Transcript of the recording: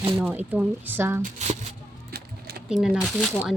Ano, itong isa. Tingnan natin kung ano.